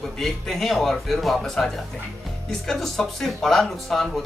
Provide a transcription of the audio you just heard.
को देखते हैं और फिर वापस आ जाते हैं। इसका जो सबसे बड़ा नुकसान होता